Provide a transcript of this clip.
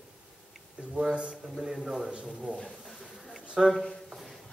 is worth $1 million or more. So.